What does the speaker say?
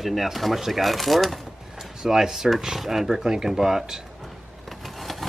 Didn't ask how much they got it for. So I searched on Bricklink and bought.